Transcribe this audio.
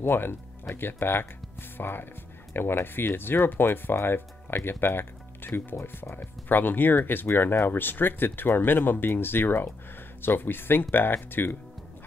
1, I get back 5. And when I feed it 0.5, I get back 2.5. Problem here is we are now restricted to our minimum being 0. So if we think back to